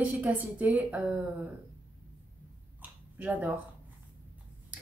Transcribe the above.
Efficacité, j'adore.